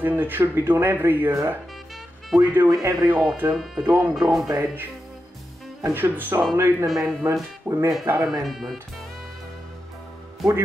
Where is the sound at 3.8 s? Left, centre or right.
Right.